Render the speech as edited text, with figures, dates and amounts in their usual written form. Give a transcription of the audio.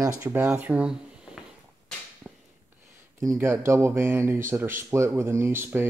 Master bathroom. Then you got double vanities that are split with a knee space.